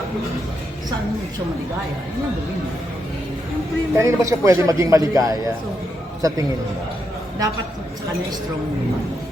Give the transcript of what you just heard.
Saan siya maligaya? Yun ang gawin niya. Kanino ba siya pwede maging maligaya sa tingin mo? Dapat sa kanya strong woman.